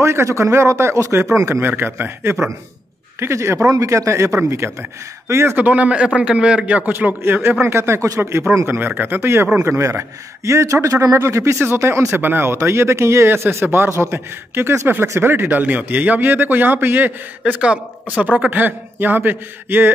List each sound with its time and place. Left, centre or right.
0.0 s a man's voice: right
1.6 s a man's voice: right
3.2 s a man's voice: right
5.3 s a man's voice: right
5.6 s a man's voice: right
7.0 s speech: right
7.6 s a man's voice: right
9.6 s a man's voice: right
11.1 s a man's voice: right
11.6 s a man's voice: right
12.2 s a man's voice: right
12.5 s a man's voice: right
17.4 s speech: right